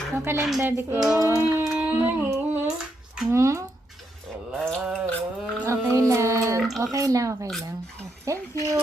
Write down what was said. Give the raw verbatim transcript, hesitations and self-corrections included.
Okay lang, daddy ko. Hmm? Okay lang. Okay lang, okay lang. Thank you.